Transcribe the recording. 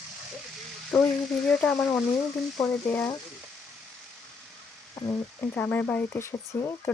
তো এই ভিডিওটা আমার অনেক দিন পরে দেয়া। আমি গ্রামের বাড়িতে এসেছি। তো।